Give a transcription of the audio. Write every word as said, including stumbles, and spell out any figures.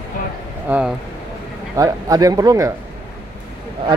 Ah, ada yang perlu nggak?